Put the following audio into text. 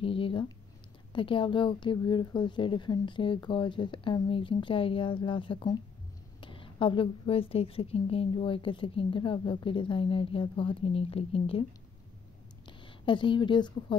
कीजिएगा ताकि आप लोगों के लिए ब्यूटीफुल से, डिफरेंट से, गॉर्जियस, अमेजिंग से आइडियाज़ ला सकूँ। आप लोग व्यूअर्स देख सकेंगे, एंजॉय कर सकेंगे और आप लोग के डिज़ाइन आइडियाज़ बहुत यूनिक लगेंगे। ऐसे ही वीडियोस को।